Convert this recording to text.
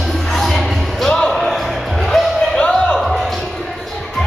Go! Go!